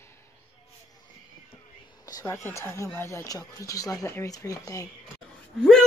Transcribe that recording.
So I can't tell anybody that joke. He just laughs at every freaking thing. Really?